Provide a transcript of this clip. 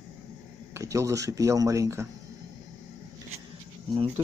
Котел зашипел маленько. Ну,